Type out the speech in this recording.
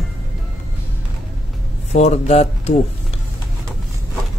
4.2.